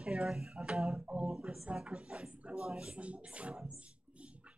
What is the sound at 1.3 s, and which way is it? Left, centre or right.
A man's voice, centre.